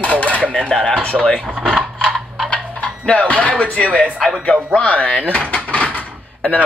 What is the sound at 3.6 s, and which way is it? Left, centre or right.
Speech, left.